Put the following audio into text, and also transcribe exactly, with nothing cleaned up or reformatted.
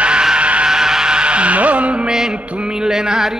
Monumentu millenariu.